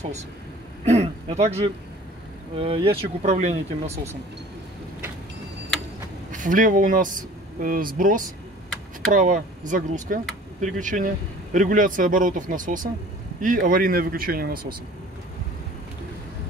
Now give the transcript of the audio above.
Насос, а также ящик управления этим насосом. Влево у нас сброс, вправо загрузка, переключение, регуляция оборотов насоса и аварийное выключение насоса.